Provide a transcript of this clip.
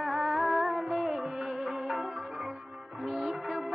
मीत।